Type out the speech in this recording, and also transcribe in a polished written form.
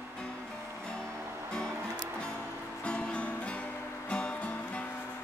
(no speech)